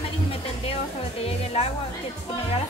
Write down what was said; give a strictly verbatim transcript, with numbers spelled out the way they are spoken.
Me dije, mete el dedo hasta que llegue el agua, que, que me llegara.